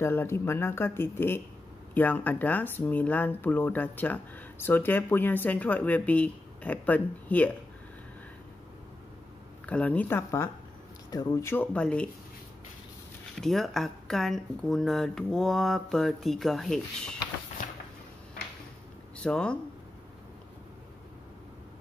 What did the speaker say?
Adalah di manakah titik yang ada 90 darjah. So dia punya centroid will be happen here. Kalau ni tapak, kita rujuk balik, dia akan guna 2 per 3 H. So,